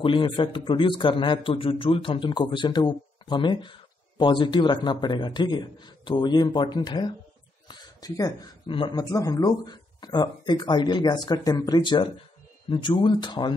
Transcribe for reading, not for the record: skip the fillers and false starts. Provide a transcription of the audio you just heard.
Cooling effect produce करना है तो जो joule Thomson coefficient है वो हमें पॉजिटिव रखना पड़ेगा, ठीक है। तो ये इंपॉर्टेंट है, ठीक है। मतलब हम लोग एक आइडियल गैस का टेम्परेचर जूल